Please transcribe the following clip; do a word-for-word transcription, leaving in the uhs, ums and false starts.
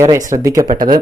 ഏറെ ശ്രദ്ധിക്കപ്പെട്ടത്.